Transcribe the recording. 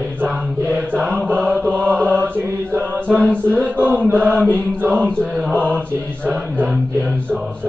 障业障和多恶趣者，成是功德命中之后，即生人天受。